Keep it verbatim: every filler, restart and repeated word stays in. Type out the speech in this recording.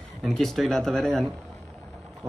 എനിക്കിഷ്ടമില്ലാത്തവരെ ഞാൻ.